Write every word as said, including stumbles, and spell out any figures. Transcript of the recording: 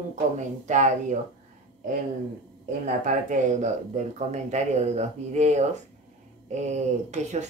Un comentario en, en la parte de lo, del comentario de los videos, eh, que yo